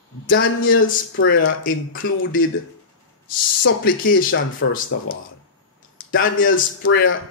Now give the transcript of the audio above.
Daniel's prayer included supplication, first of all. Daniel's prayer